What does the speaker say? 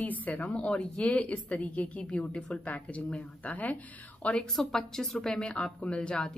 Serum और ये इस तरीके की ब्यूटीफुल पैकेजिंग में आता है और 125 रुपए में आपको मिल जाती।